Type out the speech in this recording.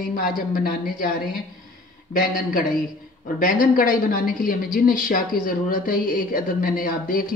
आज हम बनाने जा रहे हैं बैंगन कढ़ाई। और बैंगन कढ़ाई बनाने के लिए हमें जिन अशिया की ज़रूरत है, ये एक अदद मैंने आप देख।